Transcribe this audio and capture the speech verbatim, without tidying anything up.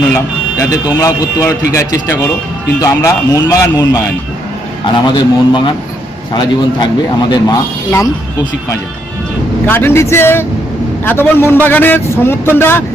হলাম, যাতে তোমরাও করতে পারো, ঠিক আছে, চেষ্টা করো। কিন্তু আমরা মোহনবাগান মোহনবাগানই, আর আমাদের মোহনবাগান সারা জীবন থাকবে। আমাদের মা। নাম? কৌশিক পাঁজা। গার্ডেন রিচে এত বড় মোহনবাগানের সমর্থনটা।